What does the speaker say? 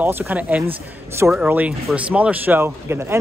Also kind of ends sort of early for a smaller show. Again, that